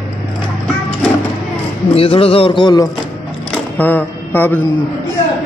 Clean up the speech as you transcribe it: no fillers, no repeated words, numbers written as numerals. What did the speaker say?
ये थोड़ा सा और खोल लो। हाँ, आप।